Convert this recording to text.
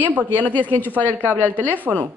Bien, porque ya no tienes que enchufar el cable al teléfono.